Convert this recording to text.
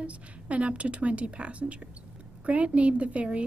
and up to 20 passengers. Grant named the ferry